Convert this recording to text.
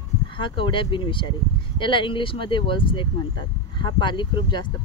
हा कवड्या बिनविषारी, याला इंग्लिशमध्ये वल्फ स्नेक म्हणतात. हा पाली खूप जास्त.